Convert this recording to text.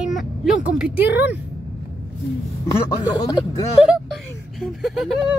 Long computeron. Oh my God.